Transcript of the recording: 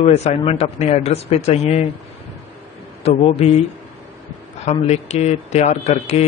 Assignment अपने address पे चाहिए तो वो भी हम लिख के तैयार करके।